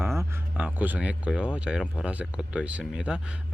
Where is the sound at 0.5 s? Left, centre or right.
Right.